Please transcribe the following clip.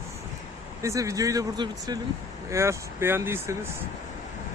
Neyse, videoyu da burada bitirelim. Eğer beğendiyseniz.